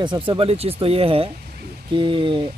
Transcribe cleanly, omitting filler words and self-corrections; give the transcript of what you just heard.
सबसे बड़ी चीज़ तो ये है कि।